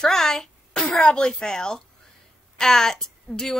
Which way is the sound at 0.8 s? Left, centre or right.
Left.